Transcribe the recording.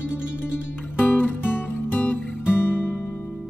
(no speech)